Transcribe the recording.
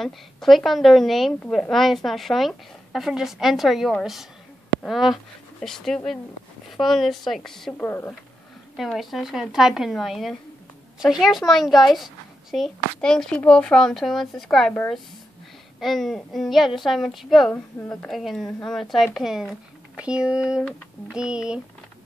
Click on their name, but mine is not showing. After, just enter yours. The stupid phone is like super. Anyways, I'm just gonna type in mine. So here's mine, guys. See? Thanks, people from 21 subscribers. And yeah, just how much you go. Look, I'm gonna type in PewDiePie.